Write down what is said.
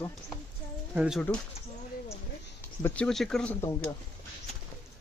Hello छोटू, बच्चे को check कर सकता हूँ क्या?